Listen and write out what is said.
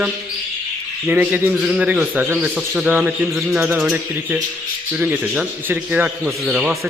Yeni eklediğimiz ürünleri göstereceğim ve satışına devam ettiğimiz ürünlerden örnek 1-2 ürün getireceğim. İçerikleri hakkında sizlere bahsedeceğim.